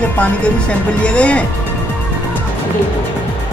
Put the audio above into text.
के पानी के भी सैंपल लिए गए हैं। जी।